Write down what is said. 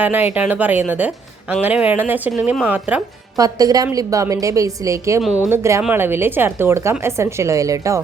ആയിട്ടാണ് പറയുന്നത്. അങ്ങനെ വേണമെന്ന് വെച്ചിട്ടുണ്ടെങ്കിൽ മാത്രം 10 ഗ്രാം ലിപ് ബാമിന്റെ ബേസിലേക്ക് 3 ഗ്രാം അളവിൽ ചേർത്ത് കൊടുക്കാം എസൻഷ്യൽ ഓയിൽ കേട്ടോ.